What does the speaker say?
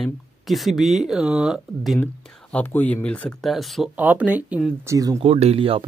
किसी भी दिन आपको ये मिल सकता है। सो आपने इन चीज़ों को डेली आपने।